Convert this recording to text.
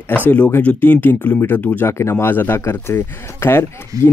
ऐसे लोग हैं जो 3-3 किलोमीटर दूर जाके नमाज अदा करते हैं। खैर, ये।